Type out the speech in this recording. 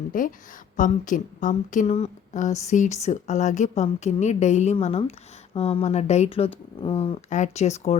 అంటే pumpkin seeds, అలాగే పంప్కిన్ని daily మనం మన డైట్లో యాడ్ చేసుకోవడం.